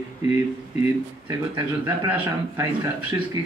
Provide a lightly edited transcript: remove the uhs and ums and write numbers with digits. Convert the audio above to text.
tego. Także zapraszam Państwa wszystkich.